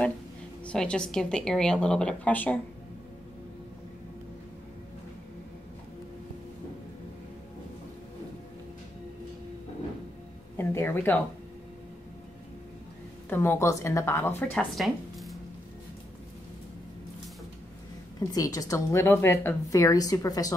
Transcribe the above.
So I just give the area a little bit of pressure. And there we go. The Mogul's in the bottle for testing. You can see just a little bit of very superficial.